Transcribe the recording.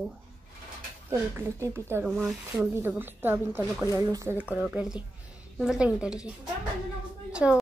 Pero que lo estoy pintando más. Se me olvidó porque estaba pintando con la luz de color verde. Me falta pintar ese. Chao.